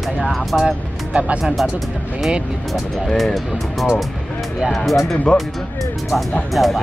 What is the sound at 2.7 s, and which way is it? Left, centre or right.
Speech, centre.